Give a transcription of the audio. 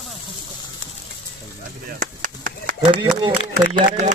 रवि वो तैयार।